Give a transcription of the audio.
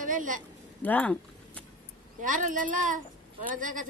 இல்லை. யாரும் இல்லைல்ல.